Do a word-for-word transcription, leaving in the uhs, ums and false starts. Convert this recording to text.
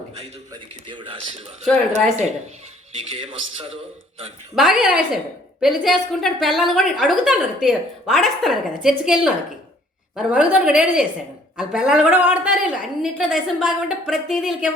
ఐదు పదికి దేవుడు ఆశీర్వాదం. చూడండి రాశాడు. నీకేం వస్తుందో దాంట్లో. బాగా రాశాడు. పెళ్లి చేసుకుంటాడు, పిల్లల్ని కూడా అడుగుతున్నారు, తీ- వాడేస్తున్నారు కదా చర్చికి వెళ్ళిన వాళ్ళకి. మరి మరుగుదొడ్డు కూడా ఏడు చేశాడు, వాళ్ళ పిల్లలు కూడా వాడతారు వీళ్ళు. అన్నిట్లో దశం భాగం అంటే ప్రతిదీ వీళ్ళకి.